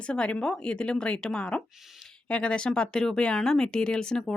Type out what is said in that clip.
വരുമ്പോൾ ഇതിലും റേറ്റ് മാറും. ഏകദേശം 10 രൂപയാണ് മെറ്റീരിയൽസിന്.